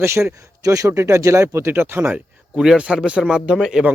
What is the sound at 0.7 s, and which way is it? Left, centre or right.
Speech, right.